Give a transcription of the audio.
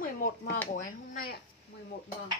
11M của ngày hôm nay ạ. 11M.